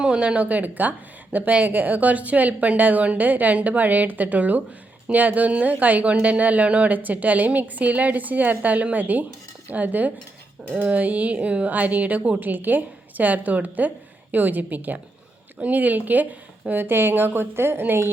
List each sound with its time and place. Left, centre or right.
0.0 s speech: centre
16.8 s a woman's voice: right